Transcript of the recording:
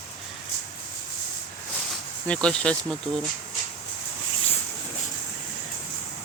Якась часть мотора.